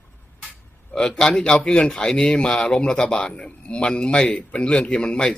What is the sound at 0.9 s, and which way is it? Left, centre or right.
A man's voice, centre.